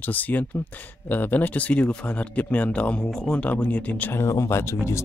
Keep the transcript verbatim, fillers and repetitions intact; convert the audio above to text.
Interessieren. Äh, wenn euch das Video gefallen hat, gebt mir einen Daumen hoch und abonniert den Channel, um weitere Videos.